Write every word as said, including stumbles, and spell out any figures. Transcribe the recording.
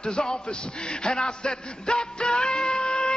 Office and I said, "Doctor!"